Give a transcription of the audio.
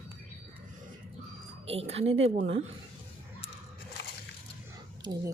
এখানে দেব না।